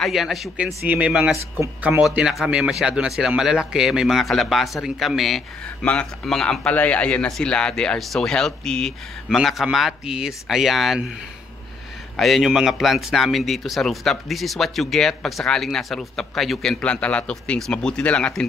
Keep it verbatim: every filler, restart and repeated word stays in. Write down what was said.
Ayan, as you can see, may mga kamote na kami, masyado na silang malalaki, may mga kalabasa rin kami, mga, mga ampalaya, ayan na sila, they are so healthy, mga kamatis, ayan. Ayan yung mga plants namin dito sa rooftop. This is what you get pag sakaling nasa rooftop ka, you can plant a lot of things. Mabuti na lang at hindi